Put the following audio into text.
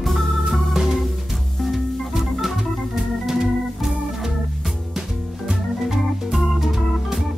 (no speech)